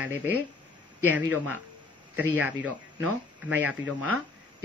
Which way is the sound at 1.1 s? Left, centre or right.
Centre.